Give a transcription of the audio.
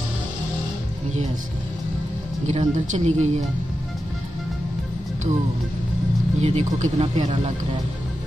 ये ऐसे गिरा अंदर चली गई है। तो ये देखो कितना प्यारा लग रहा है।